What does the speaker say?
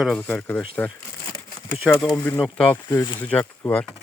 Aralık arkadaşlar. Dışarıda 11.6 derece sıcaklık var.